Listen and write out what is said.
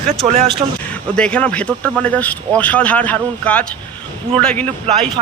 চলে আসলাম, তো দেখে না ভেতরটা মানে জাস্ট অসাধারণ কাজ, পুরোটা কিন্তু প্লাই।